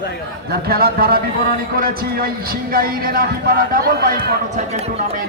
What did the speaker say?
যার খেলার ধারা বিবরণী করেছি ওই সিঙ্গাইরের Atipara double bike motorcycle tournament.